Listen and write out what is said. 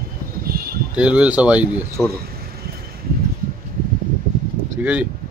Tell well सब आई हुई है, छोड़ दो। ठीक है जी।